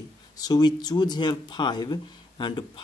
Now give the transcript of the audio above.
So we choose here 5 and